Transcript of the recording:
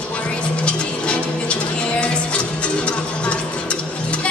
Worries, anybody really cares?